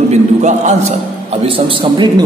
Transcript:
बिंदु का आंसर। अभी सम्स कंप्लीट नहीं।